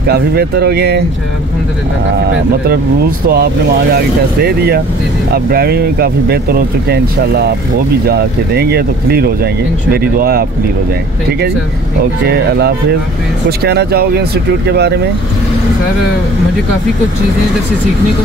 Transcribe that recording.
काफ़ी बेहतर हो गए हैं। अल्हम्दुलिल्लाह, काफ़ी बेहतर। मतलब रूल्स तो आपने वहाँ जाके टेस्ट दे दिया, अब ड्राइविंग में काफ़ी बेहतर हो चुके हैं। इंशाल्लाह आप वो भी जाके देंगे तो क्लियर हो जाएंगे। मेरी दुआ है आप क्लियर हो जाएं। ठीक है जी, ओके, अल्लाह हाफिज़। कुछ कहना चाहोगे इंस्टीट्यूट के बारे में? सर मुझे काफ़ी कुछ चीज़ें इधर से सीखने को।